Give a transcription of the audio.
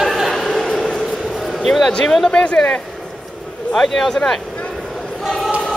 キムさん、自分のペースでね、相手に合わせない。